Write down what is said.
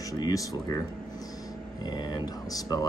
Actually useful here. And I'll spell